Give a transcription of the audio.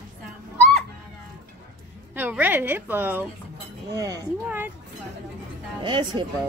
A red hippo? Yeah. What? That's hippo.